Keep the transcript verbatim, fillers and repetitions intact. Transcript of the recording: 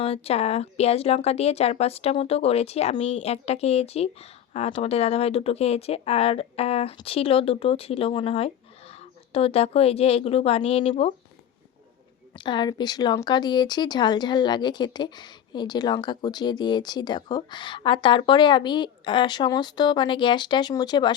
চা পেঁয়াজ লঙ্কা দিয়ে চার পাঁচটা মতো করেছি। আমি একটা খেয়েছি, আর তোমাদের দাদাভাই দুটো খেয়েছে, আর ছিল দুটো ছিল মনে হয়। তো দেখো এই যে এগুলো বানিয়ে নিব। আর বেশ লঙ্কা দিয়েছি, ঝাল ঝাল লাগে খেতে। এই যে লঙ্কা কুচিয়ে দিয়েছি দেখো। আর তারপরে আমি সমস্ত মানে গ্যাস ট্যাস মুছে।